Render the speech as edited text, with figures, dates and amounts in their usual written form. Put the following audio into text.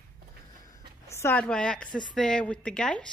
Sideway access there with the gate.